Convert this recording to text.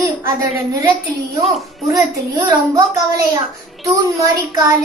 அதோட நிறத்திலையும் உருவத்திலையும் ரொம்ப கவலையாம். தூண் மாதிரி காலு.